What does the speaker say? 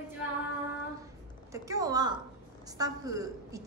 にちは。じゃあ今日はスタッフ。